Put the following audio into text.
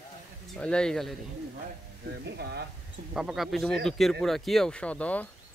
Olha aí, galerinha. Papa Capim do Motoqueiro por aqui, ó, o Xodó.